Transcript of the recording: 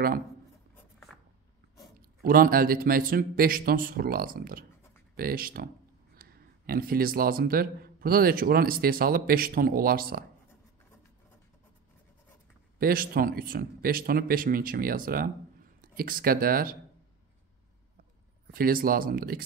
Uran əldə etmək üçün 5 ton suxur lazımdır. 5 ton. Yəni filiz lazımdır. Burada deyir ki, uran istehsalı 5 ton olarsa, 5 ton üçün 5 tonu 5000 kimi yazıram. X qədər filiz lazımdır. X.